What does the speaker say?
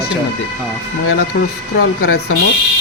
मध्ये. मग याला थोडं स्क्रॉल करायचं समोर.